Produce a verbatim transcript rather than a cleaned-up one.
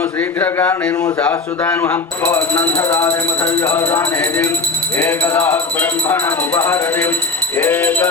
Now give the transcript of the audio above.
శ్రీఘ్రకారణే నమో శాశ్వతాయ నమః. ఏకదా బ్రహ్మణముపహరతి ఏక.